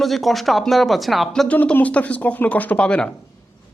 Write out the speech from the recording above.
যে কষ্ট আপনারা পাচ্ছেন, আপনার জন্য তো মুস্তাফিজ কখনো কষ্ট পাবে না।